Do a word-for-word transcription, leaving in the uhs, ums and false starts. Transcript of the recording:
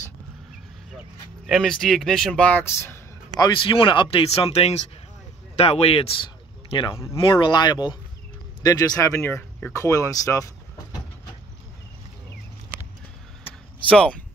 M S D ignition box. Obviously, you wanna update some things. That way it's, you know, more reliable than just having your, your coil and stuff. So,